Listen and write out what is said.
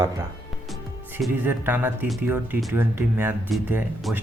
সিরিজের টানা তৃতীয় টি-20 ম্যাচ জিতে।